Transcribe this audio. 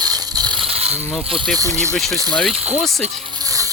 Ну, по типу ніби щось навіть косить.